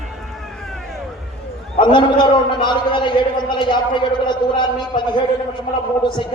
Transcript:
19వ round 4750 అడుగుల దూరాన్ని 17 నిమిషముల 3 సెకండ్లు.